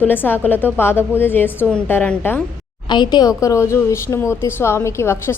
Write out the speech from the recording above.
తులసాకులతో పాదపూజ చేస్తూ ఉంటారంట. అయితే ఒకరోజు విష్ణుమూర్తి స్వామికి వక్ష.